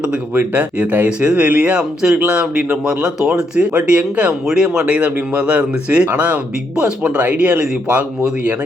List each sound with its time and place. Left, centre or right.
0.0 s a man's voice: right